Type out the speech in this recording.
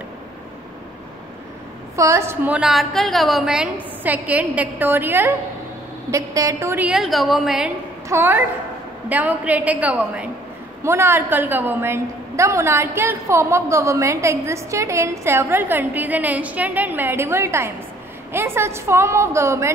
First, monarchical government. Second, dictatorial government. Third, democratic government. Monarchical government. The monarchical form of government existed in several countries in ancient and medieval times. In such form of government,